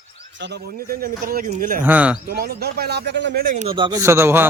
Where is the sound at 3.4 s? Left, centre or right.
Right; by 4.4 s centre.